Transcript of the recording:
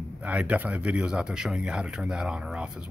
I definitely have videos out there showing you how to turn that on or off as well.